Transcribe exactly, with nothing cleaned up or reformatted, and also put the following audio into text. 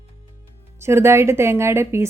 ചെറുതായിട്ട് തേങ്ങയുടെ പീസ്.